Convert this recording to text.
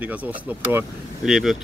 Az oszlopról lévő.